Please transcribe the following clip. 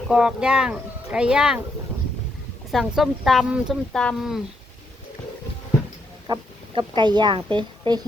กอกย่าง ไก่ย่าง สั่งส้มตำ ส้มตำกับไก่ย่างไป